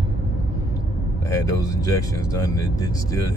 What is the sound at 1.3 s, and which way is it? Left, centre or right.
Speech, centre.